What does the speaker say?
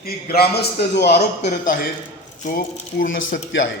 की ग्रामस्थ जो आरोप करत आहेत तो पूर्ण सत्य आहे.